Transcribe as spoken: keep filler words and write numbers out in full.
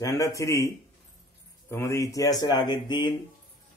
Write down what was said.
Standard three, তোমাদের ইতিহাসের আগের দিন।